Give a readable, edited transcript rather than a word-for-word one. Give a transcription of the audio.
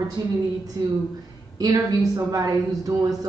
Opportunity to interview somebody who's doing so.